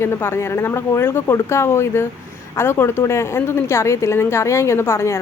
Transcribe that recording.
ഒന്ന് പറഞ്ഞു തരണേ. നമ്മുടെ കോഴികൾക്ക് കൊടുക്കാവോ ഇത്, അതോ കൊടുത്തൂടെ എന്തൊന്നും എനിക്കറിയത്തില്ല. നിങ്ങൾക്ക് അറിയാമെങ്കിൽ ഒന്ന് പറഞ്ഞു തരണം.